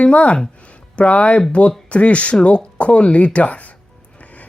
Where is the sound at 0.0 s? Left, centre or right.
Left.